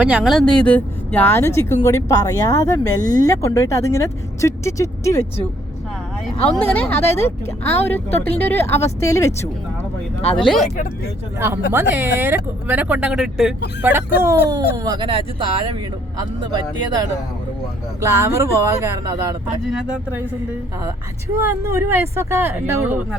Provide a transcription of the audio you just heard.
അപ്പൊ ഞങ്ങൾ എന്ത് ചെയ്ത്, ഞാനും ചിക്കും കൂടി പറയാതെ മെല്ലെ കൊണ്ടുപോയിട്ട് അതിങ്ങനെ ചുറ്റി ചുറ്റി വെച്ചു. ഒന്നിങ്ങനെ, അതായത് ആ ഒരു തൊട്ടിലിന്റെ ഒരു അവസ്ഥയിൽ വെച്ചു. അതില് അമ്മ നേരെ ഇവനെ കൊണ്ടങ്ങോട്ട് ഇട്ട് പടക്കോ, അങ്ങനെ അജു താഴെ വീണു. അന്ന് പറ്റിയതാണ് ഗ്ലാമർ പോവാൻ കാരണം അതാണ്. അജു അന്ന് ഒരു വയസ്സൊക്കെ ഉണ്ടാവുള്ളൂ.